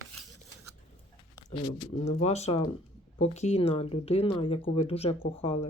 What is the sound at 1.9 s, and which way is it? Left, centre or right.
Speech, left.